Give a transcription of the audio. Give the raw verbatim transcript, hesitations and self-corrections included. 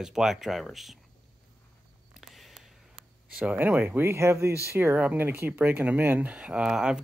Black drivers. So anyway, we have these here. I'm gonna keep breaking them in. Uh, I've